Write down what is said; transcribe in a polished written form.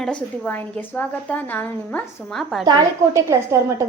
ಕನ್ನಡ ಸುದ್ದಿವಾಹಿನಿಗೆ ಸ್ವಾಗತ. ನಾನು ನಿಮ್ಮ ಸುಮಾ ಪಾಟೀಲ್. ತಾಳಿಕೋಟೆ ಕ್ಲಸ್ಟರ್ ಮಟ್ಟದ.